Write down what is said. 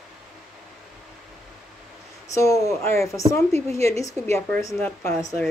So, all right, for some people here, this could be a person that passed away.